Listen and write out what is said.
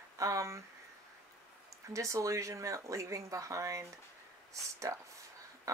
Disillusionment, leaving behind stuff.